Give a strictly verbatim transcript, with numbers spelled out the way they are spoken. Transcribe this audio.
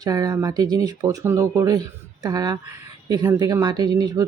যারা মাটির জিনিস পছন্দ করে তারা এখান থেকে মাটির জিনিসপত্র।